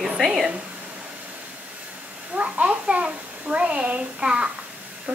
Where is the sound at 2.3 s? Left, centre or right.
Right.